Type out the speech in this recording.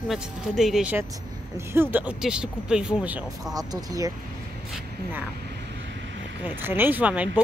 Met de DDZ en heel de autistencoupé voor mezelf gehad tot hier. Nou, ik weet geen eens waar mijn